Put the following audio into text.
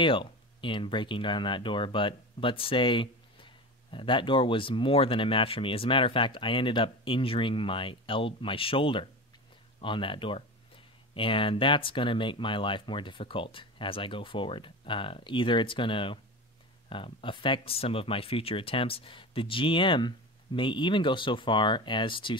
Fail in breaking down that door, but let's say that door was more than a match for me. As a matter of fact, I ended up injuring my shoulder on that door. And that's going to make my life more difficult as I go forward. Either it's going to affect some of my future attempts. The GM may even go so far as to